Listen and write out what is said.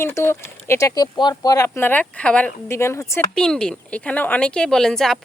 কিন্তু এটাকে পর পর আপনারা খাবার দিবেন হচ্ছে 3 দিন। এখানে অনেকেই বলেন যে আপু